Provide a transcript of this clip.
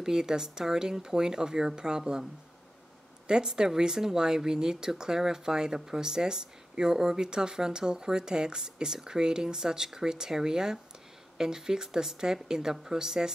Be the starting point of your problem. That's the reason why we need to clarify the process your orbitofrontal cortex is creating such criteria and fix the step in the process.